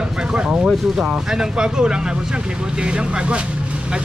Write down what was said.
200块。红会猪爪。哎，200块有人来无？啥客无地200块。来。